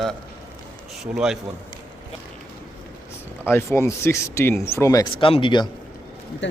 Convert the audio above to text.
16 iPhone, iPhone 16 Pro Max, كم جيجا؟